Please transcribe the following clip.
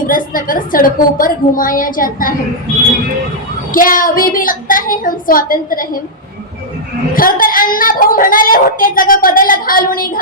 विवस्त्र कर सड़कों पर घुमाया जाता है. क्या अभी भी लगता है हम स्वतंत्र हैं? खर तर अण्णा भाऊ म्हणाले होते, जग बदल घालून.